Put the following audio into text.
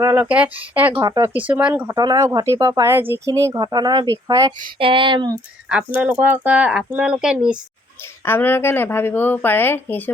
আপোনালোকে কিছুমান ঘটনাও ঘটিব পাৰে, যিখিনি ঘটনাৰ বিষয়ে আপোনালোকে নেভাবিবও পাৰে।